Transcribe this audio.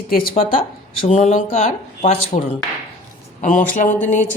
তেজপাতা, শুকনো লঙ্কা আর পাঁচফোড়ন। আর মশলার মধ্যে নিয়েছি।